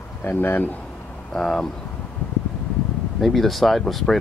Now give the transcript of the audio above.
And then maybe the side was sprayed.